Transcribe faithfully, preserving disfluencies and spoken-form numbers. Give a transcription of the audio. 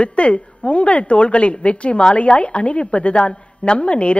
உங்கள் தோள்களில் வெற்றி மாலையாய் அணிவிப்பதுதான் நம்ம நேரம்.